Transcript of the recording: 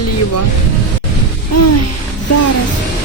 Ліво. Ай, зараз.